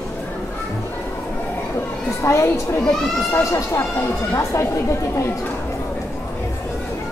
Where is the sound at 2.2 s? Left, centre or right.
Left.